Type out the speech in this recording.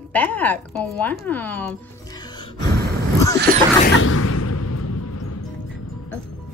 Back. Oh, wow.